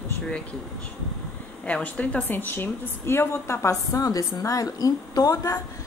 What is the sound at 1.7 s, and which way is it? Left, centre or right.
A woman's voice, centre.